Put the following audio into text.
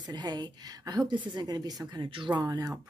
Said, hey, I hope this isn't going to be some kind of drawn out